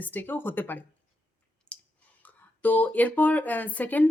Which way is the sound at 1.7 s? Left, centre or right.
Centre.